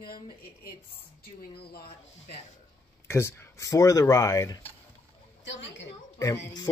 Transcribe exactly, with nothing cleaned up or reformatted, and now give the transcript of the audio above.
Them, it's doing a lot better. Because for the ride, They'll be good. And for